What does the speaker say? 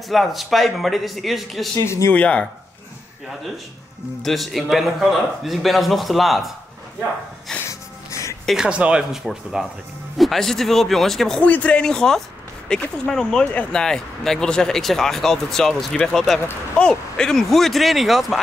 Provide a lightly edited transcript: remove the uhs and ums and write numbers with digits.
Te laat, het spijt me, maar dit is de eerste keer sinds het nieuwe jaar. Ja, dus? Dus ik ben alsnog te laat. Ja. Ik ga snel even mijn sportspullen aantrekken. Hij zit er weer op, jongens. Ik heb een goede training gehad. Ik heb volgens mij nog nooit echt... Nee, ik wilde zeggen, ik zeg eigenlijk altijd hetzelfde als ik hier wegloop. Even, oh, ik heb een goede training gehad. Maar